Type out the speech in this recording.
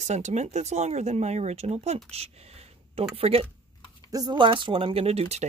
Sentiment that's longer than my original punch. Don't forget, this is the last one I'm going to do today.